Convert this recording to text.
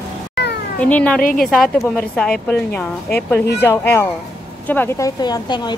Ini RM6 satu pemirsa apple-nya, apple hijau L. Coba kita itu yang tengok.